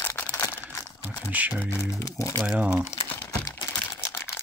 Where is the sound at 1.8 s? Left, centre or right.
Left.